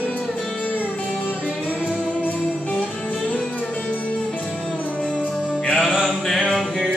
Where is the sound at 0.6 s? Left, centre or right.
Left.